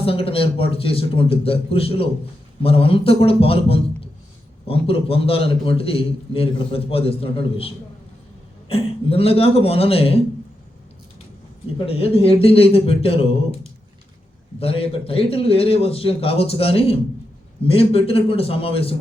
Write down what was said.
సంఘటన ఏర్పాటు చేసేటువంటి కృషిలో మనమంతా కూడా పాలు పంపులు పొందాలనేటువంటిది నేను ఇక్కడ ప్రతిపాదిస్తున్నటువంటి విషయం. నిన్నగాక మొన్ననే ఇక్కడ ఏది హెడ్డింగ్ అయితే పెట్టారో దాని యొక్క టైటిల్ వేరే విషయం కావచ్చు, కానీ మేము పెట్టినటువంటి సమావేశం.